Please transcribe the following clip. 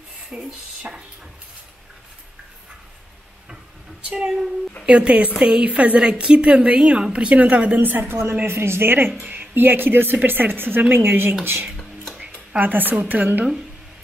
Fechar. Tcharam! Eu testei fazer aqui também, ó, porque não tava dando certo lá na minha frigideira. E aqui deu super certo também, ó, gente. Ela tá soltando.